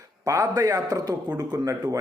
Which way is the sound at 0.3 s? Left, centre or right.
Right.